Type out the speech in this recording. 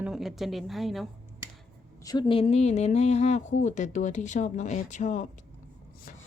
น้องแอดจะเน้นให้เนาะ ชุดเน้นนี่เน้นให้5คู่แต่ตัวที่ชอบน้องแอดชอบ